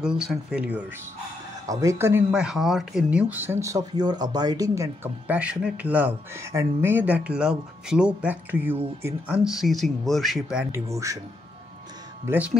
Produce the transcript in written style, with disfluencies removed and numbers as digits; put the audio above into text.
And failures. Awaken in my heart a new sense of your abiding and compassionate love, and may that love flow back to you in unceasing worship and devotion. Bless me.